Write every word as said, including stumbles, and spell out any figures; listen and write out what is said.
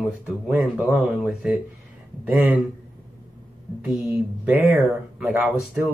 With the wind blowing with it, then the bear, like I was still